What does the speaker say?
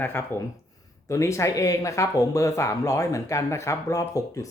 นะครับผม ตัวนี้ใช้เองนะครับผมเบอร์ 300 เหมือนกันนะครับ รอบ